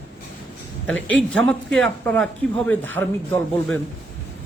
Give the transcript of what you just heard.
তাহলে এই জামাতকে আপনারা কিভাবে ধার্মিক দল বলবেন?